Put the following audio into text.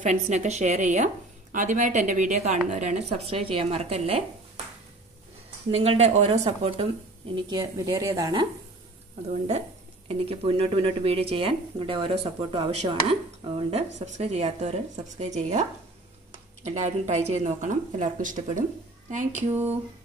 ഫ്രണ്ട്സിനൊക്കെ ഷെയർ ചെയ്യുക. ആദ്യമായിട്ട് എന്റെ വീഡിയോ കാണുന്നവരാണ് സബ്സ്ക്രൈബ് ചെയ്യാൻ മറക്കല്ലേ. നിങ്ങളുടെ ഓരോ സപ്പോർട്ടും എനിക്ക് വിലയേറിയതാണ്. അതുകൊണ്ട് എനിക്ക് മുന്നോട്ട് മുന്നോട്ട് വീഡിയോ ചെയ്യാൻ നിങ്ങളുടെ ഓരോ സപ്പോർട്ടും ആവശ്യമാണ്. അതുകൊണ്ട് സബ്സ്ക്രൈബ് ചെയ്യാത്തവർ സബ്സ്ക്രൈബ് ചെയ്യുക. എല്ലാവരും ട്രൈ ചെയ്ത് നോക്കണം, എല്ലാവർക്കും ഇഷ്ടപ്പെടും. Thank.